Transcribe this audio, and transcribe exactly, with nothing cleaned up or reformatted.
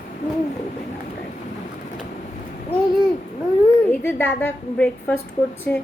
করবে না ওটা এখন। এই যে দাদা ব্রেকফাস্ট করছে।